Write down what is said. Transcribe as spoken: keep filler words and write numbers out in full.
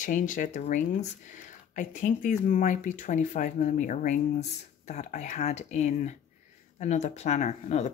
Changed out the rings. I think these might be twenty-five millimeter rings that I had in another planner, another.